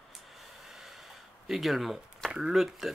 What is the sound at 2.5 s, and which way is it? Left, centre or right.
Speech, centre.